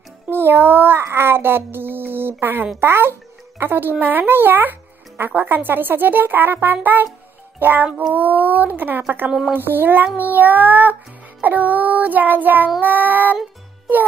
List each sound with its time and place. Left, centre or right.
0.3 s music: right
1.0 s a child's voice: right